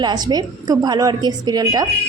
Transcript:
আসবে, খুব ভালো আর কি হসপিটালটা।